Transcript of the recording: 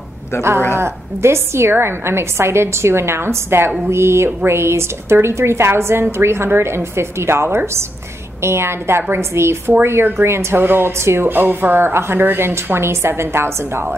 That we're at? This year, I'm excited to announce that we raised $33,350, and that brings the 4-year grand total to over $127,000.